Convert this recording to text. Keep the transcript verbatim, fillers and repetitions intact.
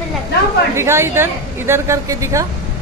दिखा इधर इधर करके दिखा।